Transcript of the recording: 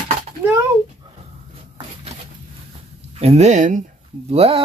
No. And then, last.